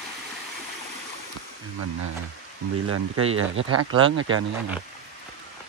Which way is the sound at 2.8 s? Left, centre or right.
Right.